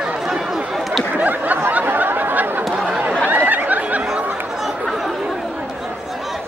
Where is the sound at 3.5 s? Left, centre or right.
Right.